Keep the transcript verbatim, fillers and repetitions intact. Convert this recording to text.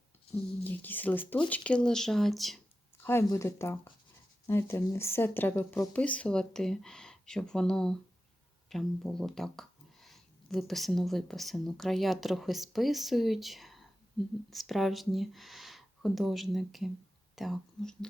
Якісь листочки лежать. Хай буде так. Знаєте, не все треба прописувати, щоб воно прям було так виписано-виписано. Края трохи списують справжні художники. Так, можна.